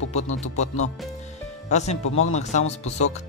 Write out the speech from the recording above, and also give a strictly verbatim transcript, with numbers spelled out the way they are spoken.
по пътното платно. Аз им помогнах само с посоката.